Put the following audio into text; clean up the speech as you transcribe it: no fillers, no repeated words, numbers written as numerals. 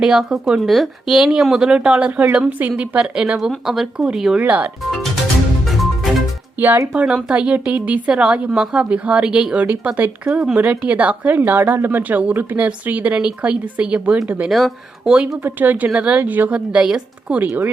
கொண்டு ஏனைய முதலீட்டாளர்களும் சிந்திப்பர் எனவும் அவர் கூறியுள்ளார். யாழ்ப்பாணம் தையிட்டி திசராய மகா விகாரியை இடிப்பதற்கு மிரட்டியதாக நாடாளுமன்ற உறுப்பினர் ஸ்ரீதரனை கைது செய்ய வேண்டும் என ஓய்வு பெற்ற ஜெனரல் ஜெகத் டயஸ் கூறியுள்ளார்.